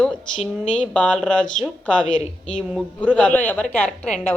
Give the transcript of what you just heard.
చిన్ని, బాలరాజు, కావేరి ఈ ముగ్గురు ఎవరి క్యారెక్టర్ ఎండ్.